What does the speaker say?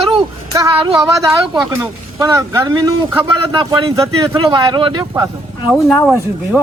ખરું કે હારું અવાજ આવ્યો કોકનો, પણ આ ગરમીનું ખબર જ ના પડી, જતી રહી. થોડો વાયરો અડ્યો પાછો. આવું ના હોય સુરભાઈ હો.